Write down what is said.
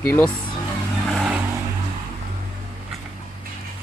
Kilos.